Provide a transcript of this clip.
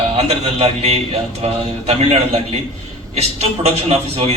ಆಂಧ್ರದಲ್ಲಾಗ್ಲಿ ಅಥವಾ ತಮಿಳ್ನಾಡಲ್ಲಾಗ್ಲಿ ಎಷ್ಟು production office ಹೋಗಿ.